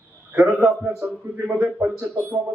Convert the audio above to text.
खरं तर आपल्या संस्कृतीमध्ये पंचतत्वामध्ये.